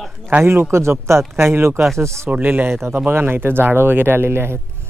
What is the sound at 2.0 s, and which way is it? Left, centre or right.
Speech, right.